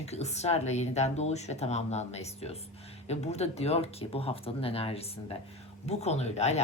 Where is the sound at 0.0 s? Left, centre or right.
Left.